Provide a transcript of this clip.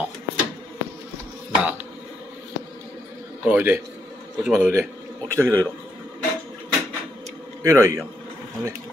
なあ。これおいで。こっちまでおいで。お、来た来た来た。えらいやん。ね。